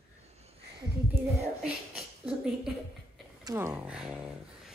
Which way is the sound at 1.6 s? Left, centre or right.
Centre.